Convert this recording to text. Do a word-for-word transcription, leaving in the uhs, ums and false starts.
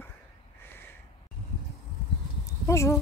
Bonjour.